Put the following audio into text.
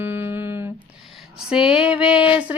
సేవే.